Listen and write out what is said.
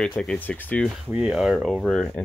Tech 862. We are over in